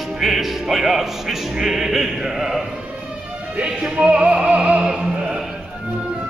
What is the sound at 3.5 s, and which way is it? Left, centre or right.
Music, centre.